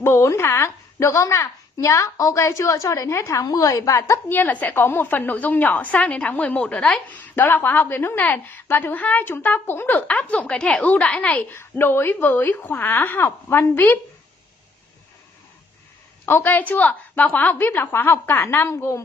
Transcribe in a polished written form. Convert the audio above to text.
4 tháng. Được không nào? Nhá, ok chưa? Cho đến hết tháng 10 và tất nhiên là sẽ có một phần nội dung nhỏ sang đến tháng 11 ở đấy. Đó là khóa học kiến thức nền. Và thứ hai, chúng ta cũng được áp dụng cái thẻ ưu đãi này đối với khóa học văn VIP. Ok chưa? Và khóa học VIP là khóa học cả năm gồm